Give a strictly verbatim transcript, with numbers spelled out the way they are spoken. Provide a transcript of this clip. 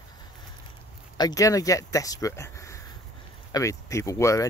are gonna get desperate. I mean, people were.